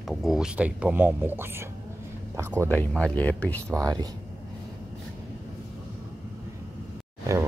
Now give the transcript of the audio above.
Gusta i po mom ukusu. Tako da ima lijepih stvari. Evo.